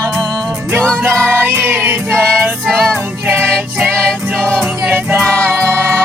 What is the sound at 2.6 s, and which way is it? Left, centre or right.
Music, centre.